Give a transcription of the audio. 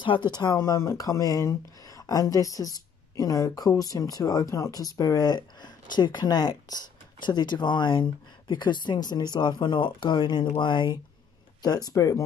Had the Tower moment come in, and this has, you know, caused him to open up to spirit, to connect to the divine, because things in his life were not going in the way that spirit